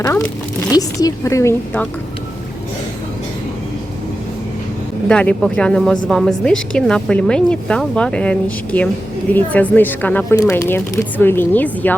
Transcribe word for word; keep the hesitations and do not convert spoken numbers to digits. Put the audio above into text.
Грам двісті гривень, так. Далі поглянемо з вами знижки на пельмені та варенички. Дивіться, знижка на пельмені від своєї лінії з.